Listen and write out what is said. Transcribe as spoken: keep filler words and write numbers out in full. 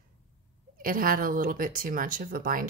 It had a little bit too much of a bind.